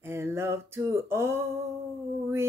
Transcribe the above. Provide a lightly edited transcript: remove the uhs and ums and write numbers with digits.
And love to all.